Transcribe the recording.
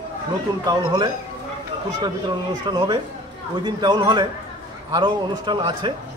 নতুন টাউন হলে পুরস্কার বিতরণ অনুষ্ঠান হবে। ওই দিন টাউন হলে আরও অনুষ্ঠান আছে।